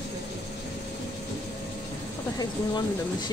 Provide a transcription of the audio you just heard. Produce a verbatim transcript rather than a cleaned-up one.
What the heck is going on in the machine?